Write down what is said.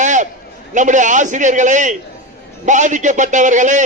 நம்முடைய ஆசிரியர்களை, பாதிக்கப்பட்டவர்களை.